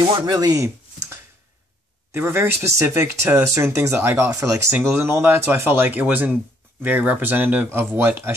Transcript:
They were very specific to certain things that I got for like singles and all that, so I felt like it wasn't very representative of what I